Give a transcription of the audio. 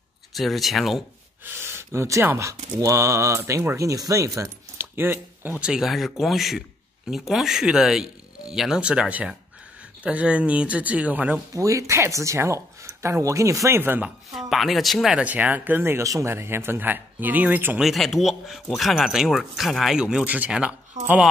这是乾隆。这样吧，我等一会儿给你分一分，因为哦，这个还是光绪，你光绪的也能值点钱，但是你这个反正不会太值钱喽。但是我给你分一分吧，把那个清代的钱跟那个宋代的钱分开。你因为种类太多，我看看，等一会儿看看还有没有值钱的，好不好？